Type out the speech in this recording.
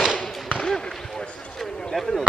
Definitely.